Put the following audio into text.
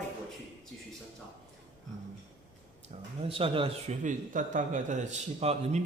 国去继续深造。嗯，啊，那算下来学费大概在七八人民。